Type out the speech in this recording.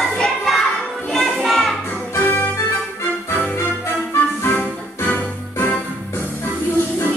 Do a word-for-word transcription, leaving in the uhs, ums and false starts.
Się tak uniesie. Już.